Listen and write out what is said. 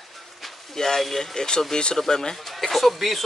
ये आएंगे 120 रुपये में। 120।